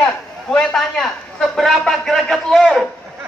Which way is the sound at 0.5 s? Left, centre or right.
Centre.